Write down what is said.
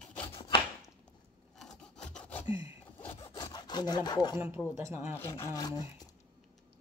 Dinalan po ako ng prutas ng aking amo.